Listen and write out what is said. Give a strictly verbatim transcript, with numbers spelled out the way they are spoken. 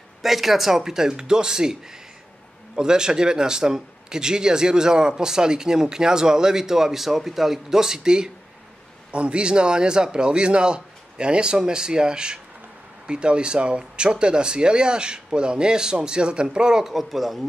Päťkrát sa ho pýtajú, kto si? Od verša devätnásť tam, keď Židia z Jeruzalema poslali k nemu kňazov a levitov, aby sa opýtali, kto si ty? On vyznal a nezaprel. Vyznal, ja nie som Mesiáš. Pýtali sa ho, čo teda si Eliáš? Povedal, nie som. Si za ten prorok? Odpovedal,